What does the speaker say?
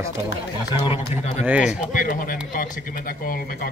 Ja seuraavaksi hidaten Osmo Pirhonen 23.